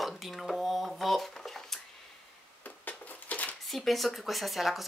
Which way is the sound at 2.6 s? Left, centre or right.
Left.